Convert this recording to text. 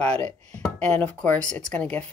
About it. And of course, it's going to get